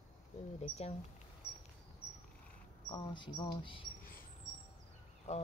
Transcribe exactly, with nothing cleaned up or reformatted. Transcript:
プーレちゃん。ゴシゴシ。